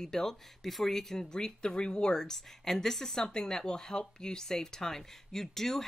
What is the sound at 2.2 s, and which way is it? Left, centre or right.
Speech, centre.